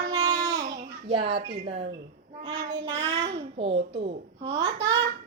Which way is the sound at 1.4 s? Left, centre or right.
Right.